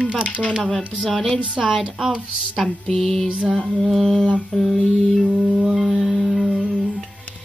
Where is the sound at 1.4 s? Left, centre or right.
Right.